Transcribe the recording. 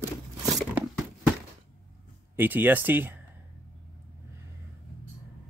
AT-ST.